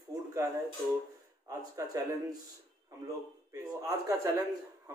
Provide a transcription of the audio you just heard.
Food का है। तो आज का चैलेंज हम